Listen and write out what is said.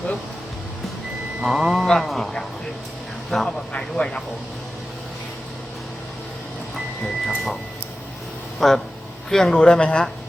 ปึ๊บ อ๋อ ก็ถีบกลับขึ้นเพื่อความปลอดภัยด้วยครับผม โอเคครับผม เปิดเครื่องดูได้ไหมฮะ